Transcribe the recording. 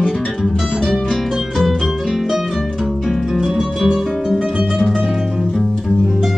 (no speech)